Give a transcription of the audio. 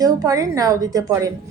পারেন, নাও দিতে পারেন।